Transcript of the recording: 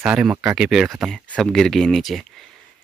सारे मक्का के पेड़ खत्म हैं, सब गिर गए नीचे।